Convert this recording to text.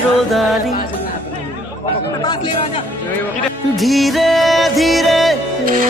ৰ'দালি ধীৰে ধীৰে।